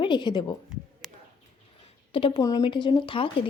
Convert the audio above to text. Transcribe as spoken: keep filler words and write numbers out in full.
রেখে দেবো। তো এটা পনেরো মিনিটের জন্য থাক। এদিকে।